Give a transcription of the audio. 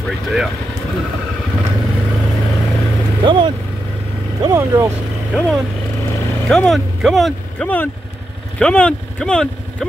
Right there. Come on. Come on, girls. Come on. Come on. Come on. Come on. Come on. Come on. Come